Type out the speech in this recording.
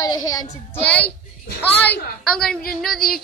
Here, and today I am going to be doing another.